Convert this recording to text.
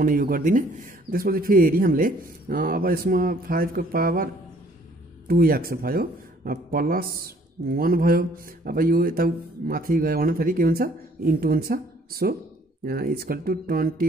यो गरिदिने। त्यसपछि फेरि हामीले अब यसमा 5 को पावर 2x भयो, प्लस 1 भयो। अब यो यता माथि गयो भने फेरि के हुन्छ? इन्टु हुन्छ। So equal to 20।